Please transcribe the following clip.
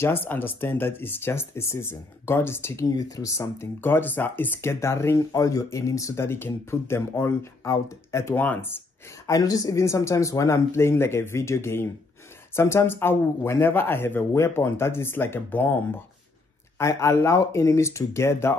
Just understand that it's just a season. God is taking you through something. God is gathering all your enemies so that he can put them all out at once. I notice even sometimes when I'm playing like a video game, sometimes whenever I have a weapon that is like a bomb, I allow enemies to gather.